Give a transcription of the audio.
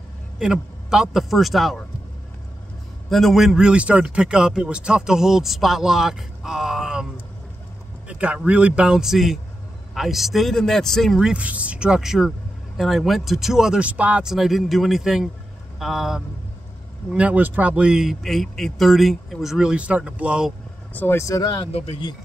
in about the first hour. Then the wind really started to pick up. It was tough to hold Spotlock. It got really bouncy. I stayed in that same reef structure and I went to two other spots and I didn't do anything. And that was probably 8:30. It was really starting to blow. So I said, no biggie.